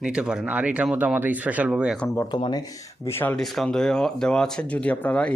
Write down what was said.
নিতে পারেন। আর এটার মধ্যে আমাদের স্পেশালভাবে এখন বর্তমানে বিশাল ডিসকাউন্ট দেওয়া আছে। যদি আপনারা এই